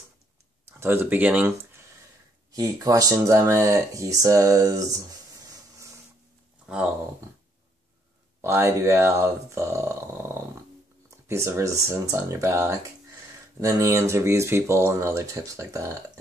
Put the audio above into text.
Towards the beginning, he questions Emmett. He says, why do you have the piece of resistance on your back? And then he interviews people and other tips like that.